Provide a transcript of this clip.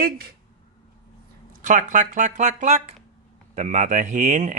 Egg. Cluck, cluck, cluck, cluck, cluck. The mother hen.